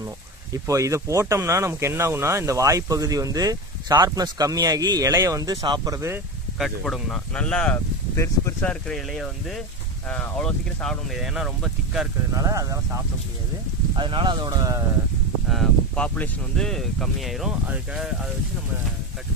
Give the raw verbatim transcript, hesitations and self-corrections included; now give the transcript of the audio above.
இப்போ இதை போட்டோம்னா நமக்கு என்ன ஆகும்னா இந்த வாய்ப்பகுதி வந்து ஷார்ப்னஸ் கம்மியாகி இலைய வந்து சாப்பிட்றது கட்டுப்படுங்கண்ணா. நல்லா பெருசு பெருசாக இருக்கிற இலைய வந்து அவ்வளோ சீக்கிரம் சாப்பிட முடியாது. ஏன்னா ரொம்ப திக்காக இருக்கிறதுனால அதெல்லாம் சாப்பிட முடியாது. அதனால அதோட பாப்புலேஷன் வந்து கம்மியாயிரும். அதுக்காக அதை வச்சு நம்ம கட்டு.